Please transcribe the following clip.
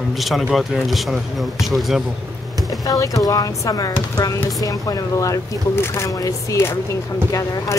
I'm just trying to go out there and just trying to show example. It felt like a long summer from the standpoint of a lot of people who kind of want to see everything come together. How